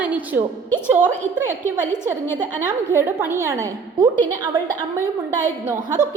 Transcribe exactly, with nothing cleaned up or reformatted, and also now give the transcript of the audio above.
ഈ ചോറ് ഇത്രയൊക്കെ വലിച്ചെറിഞ്ഞത് അനാമികയുടെ പണിയാണ്. കൂട്ടിന് അവളുടെ അമ്മയും ഉണ്ടായിരുന്നു. അതൊക്കെ.